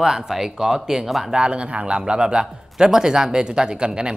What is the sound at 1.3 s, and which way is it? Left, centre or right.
Speech, right.